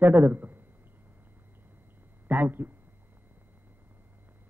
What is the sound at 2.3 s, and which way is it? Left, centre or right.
Speech, right.